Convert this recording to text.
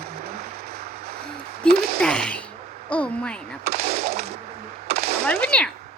พี่ไม่ตาย โอ้ไม่นะ อะไรวะเนี่ย